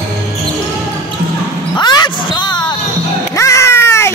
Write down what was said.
Oh, shot! Nice!